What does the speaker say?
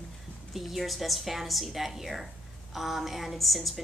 the year's best fantasy that year, and it's since been